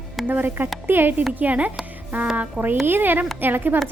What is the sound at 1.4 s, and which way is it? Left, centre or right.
A woman's voice, right.